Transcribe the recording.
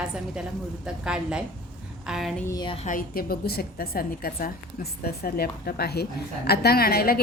आज आम्ही त्याला मुहूर्त काढलाय आणि हा इथे बघू शकता सानिकाचा मस्त असा लॅपटॉप आहे. आता आणायला.